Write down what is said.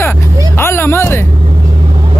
¡A la madre!